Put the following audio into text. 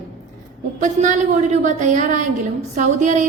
34 കോടി രൂപ തയ്യാറായെങ്കിലും സൗദി.